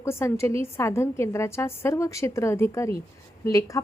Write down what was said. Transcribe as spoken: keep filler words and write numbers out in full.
संचलित साधन केंद्राच्या सर्व क्षेत्र अधिकारी, लेखा.